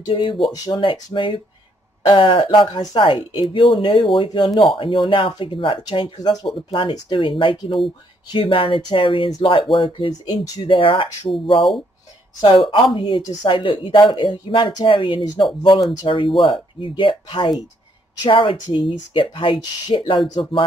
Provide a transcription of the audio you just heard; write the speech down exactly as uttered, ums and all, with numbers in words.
Do? What's your next move? Uh, like I say, if you're new or if you're not and you're now thinking about the change, because that's what the planet's doing, making all humanitarians, light workers into their actual role. So I'm here to say, look, you don't, a humanitarian is not voluntary work. You get paid. Charities get paid shitloads of money.